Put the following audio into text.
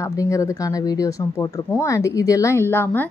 அப்படிங்கிறதுக்கான வீடியோஸும் போட்டிருக்கோம். அண்ட் இதெல்லாம் இல்லாமல்